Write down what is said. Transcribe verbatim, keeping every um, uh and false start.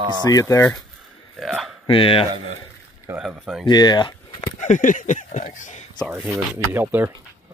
You see it there? Yeah. Yeah. Gonna have the thing. Yeah. Thanks. Sorry, you, you help there?